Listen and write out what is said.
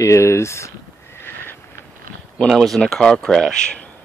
Is when I was in a car crash.